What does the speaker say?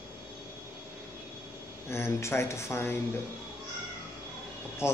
And try to find a